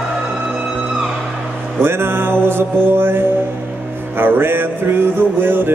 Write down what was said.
When I was a boy, I ran through the wilderness.